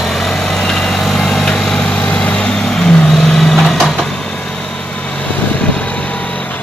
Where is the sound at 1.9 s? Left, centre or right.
Left.